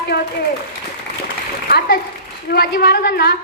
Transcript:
होते. आता शिवाजी महाराजांना.